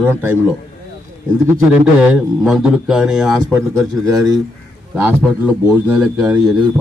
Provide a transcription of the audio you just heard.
టైంలో ఎందుకు ఇచ్చారంటే మందులకు కానీ, హాస్పిటల్ ఖర్చులు కానీ, హాస్పిటల్లో భోజనాలకు కానీ, ఎన్ని.